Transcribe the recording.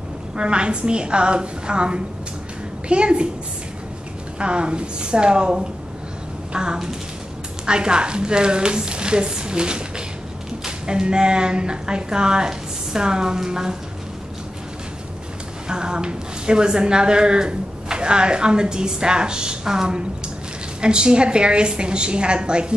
Reminds me of pansies. So I got those this week. And then I got some, it was another on the Destash, and she had various things. She had like